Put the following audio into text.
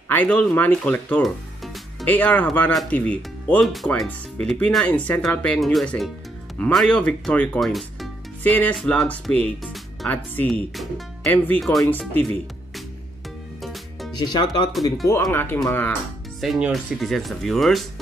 Idol Money Collector, AR Havana TV, Old Coins, Filipina in Central Penn, USA, Mario Victoria Coins, CNS Vlogs PH, at si MV Coins TV. I-shoutout ko din po ang aking mga senior citizens na viewers.